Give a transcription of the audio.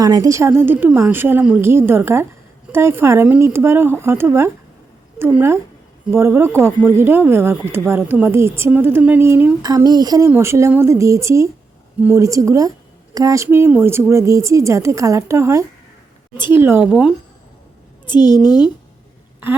বানাইতে সাধারণত একটু মাংসওয়ালা মুরগির দরকার, তাই ফার্মে নিতে পারো অথবা তোমরা বড় বড় কক মুরগিটাও ব্যবহার করতে পারো, তোমাদের ইচ্ছে মতো তোমরা নিয়ে নিও। আমি এখানে মশলার মধ্যে দিয়েছি মরিচ গুঁড়া, কাশ্মীরি মরিচ গুঁড়া দিয়েছি যাতে কালারটা হয়। দিয়েছি লবণ, চিনি। আর